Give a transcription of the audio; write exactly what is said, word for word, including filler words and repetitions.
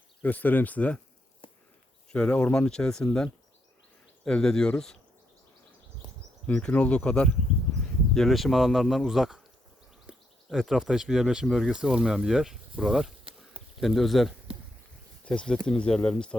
Göstereyim size. Şöyle ormanın içerisinden elde ediyoruz. Mümkün olduğu kadar yerleşim alanlarından uzak, etrafta hiçbir yerleşim bölgesi olmayan bir yer buralar. Kendi özel tespit ettiğimiz yerlerimiz.